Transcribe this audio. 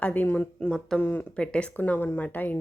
అది మొత్తం పెట్టేసుకున్నాం అనమాట.